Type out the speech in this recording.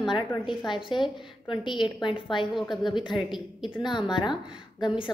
हमारा 25 से 28.5 और कभी कभी 30 इतना हमारा गमी।